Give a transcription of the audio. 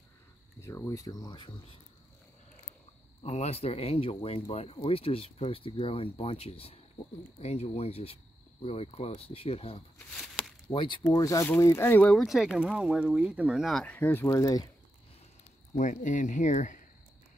These are oyster mushrooms. Unless they're angel wing, but oysters are supposed to grow in bunches. Angel wings are really close. They should have white spores, I believe. Anyway, we're taking them home whether we eat them or not. Here's where they went in here.